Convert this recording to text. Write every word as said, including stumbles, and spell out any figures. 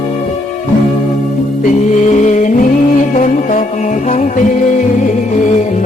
ปีนี้ฝนตกทั้งปี